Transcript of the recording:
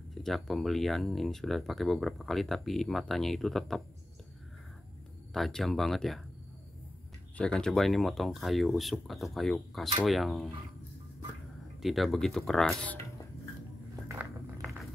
Sejak pembelian ini sudah dipakai beberapa kali, tapi matanya itu tetap tajam banget ya. Saya akan coba ini motong kayu usuk atau kayu kaso yang tidak begitu keras.